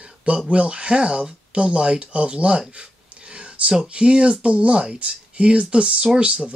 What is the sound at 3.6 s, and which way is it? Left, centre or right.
Speech, right.